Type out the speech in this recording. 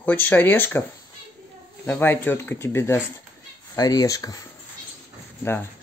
Хочешь орешков? Давай тетка тебе даст орешков. Да.